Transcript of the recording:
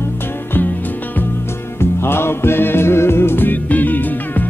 How better we'd be.